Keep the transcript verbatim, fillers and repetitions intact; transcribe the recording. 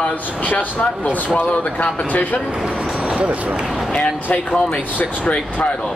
Chestnut will swallow the competition and take home a sixth straight title.